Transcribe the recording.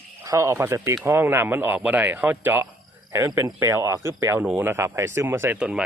เฮาเอาพลาสติกห้องน้ำมันออกบ่ได้เฮาเจาะให้มันเป็นแปลวออกคือแปลวหนูนะครับให้ซึมมาใส่ต้นไม้